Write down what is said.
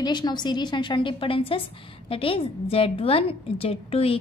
Relation of series and shunt impedances, that is Z1 Z2.